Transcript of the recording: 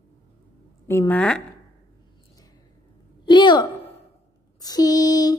5, 6, 7。